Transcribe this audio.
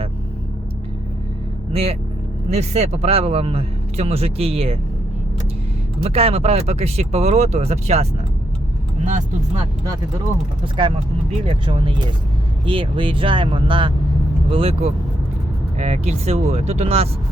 Не все по правилам в цьому житті є. Вмикаємо правий показчик повороту завчасно. У нас тут знак "дати дорогу", пропускаємо автомобіль, якщо вони є. І виїжджаємо на велику кільцеву. Тут у нас.